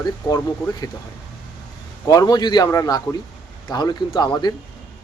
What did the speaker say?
কর্ম করে খেতে হয়। কর্ম যদি আমরা না করি তাহলে কিন্তু আমাদের।